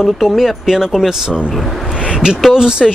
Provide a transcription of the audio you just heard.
Tomei a pena começando. De todos os